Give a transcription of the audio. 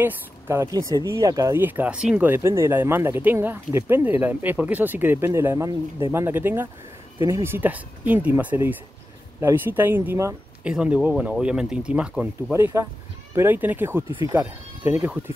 Cada 15 días, cada 10, cada 5, depende de la demanda que tenga, es porque eso sí que depende de la demanda que tenga. Tenés visitas íntimas, se le dice. La visita íntima es donde vos, bueno, obviamente intimás con tu pareja, pero ahí tenés que justificar.